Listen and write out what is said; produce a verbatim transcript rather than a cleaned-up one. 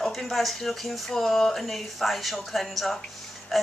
I've been basically looking for a new facial cleanser.